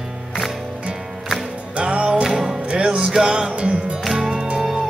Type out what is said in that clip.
Now is gone.